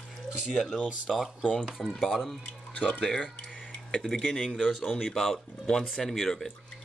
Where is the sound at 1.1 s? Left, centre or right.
Centre.